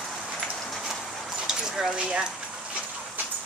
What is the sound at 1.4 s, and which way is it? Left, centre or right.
Dog, centre.